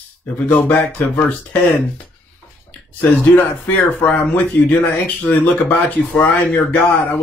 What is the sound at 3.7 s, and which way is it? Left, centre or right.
Speech, left.